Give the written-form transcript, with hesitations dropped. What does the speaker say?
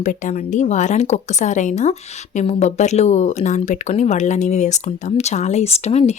పెట్టామండి. వారానికి ఒక్కసారైనా మేము బొబ్బర్లు నానబెట్టుకుని వడలు అనేవి వేసుకుంటాం. చాలా ఇష్టం అండి.